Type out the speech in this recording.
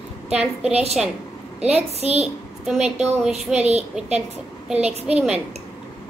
Transpiration. Let's see stomata visually with a simple experiment.